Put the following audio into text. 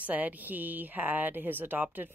Said he had his adopted